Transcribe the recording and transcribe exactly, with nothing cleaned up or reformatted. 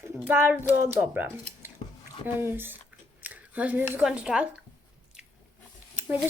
Bardzo dobre. Więc właśnie skończy czas. Więc.